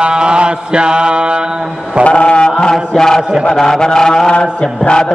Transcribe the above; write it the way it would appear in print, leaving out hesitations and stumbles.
परास्यास्य परावरास्य।